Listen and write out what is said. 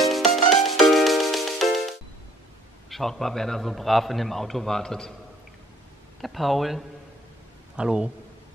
Schaut mal, wer da so brav in dem Auto wartet. Der Paul. Hallo.